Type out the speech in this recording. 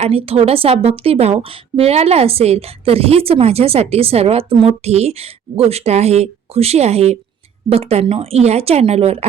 आणि थोडासा भक्तिभाव मिळाला असेल तर हीच माझ्यासाठी सर्वात मोठी गोष्ट आहे, खुशी आहे. भक्तांनो, या चॅनलवर.